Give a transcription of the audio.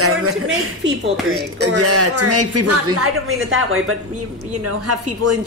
Or to make people drink. Yeah, to make people drink. I don't mean it that way, but you know, have people.